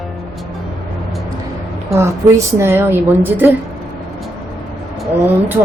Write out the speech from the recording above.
와, 보이시나요? 이 먼지들? 엄청.